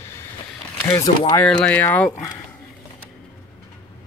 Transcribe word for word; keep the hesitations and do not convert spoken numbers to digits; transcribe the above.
Here's the wire layout.